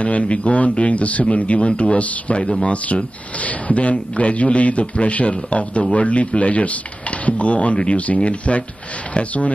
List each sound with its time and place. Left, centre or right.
0.0 s speech: left